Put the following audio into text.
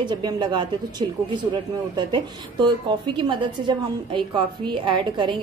जब भी हम लगाते तो छिलकों की सूरत में होते थे। तो कॉफ़ी की मदद से जब हम एक कॉफ़ी ऐड करेंगे।